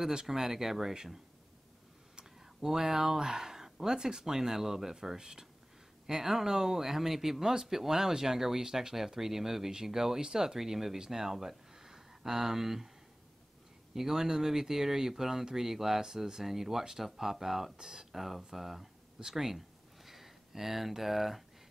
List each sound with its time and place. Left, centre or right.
0.0 s speech: right
0.3 s speech: centre
2.6 s speech: centre
13.9 s speech: centre